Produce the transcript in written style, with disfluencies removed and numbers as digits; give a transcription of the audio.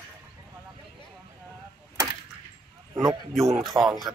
นกยูงทองครับ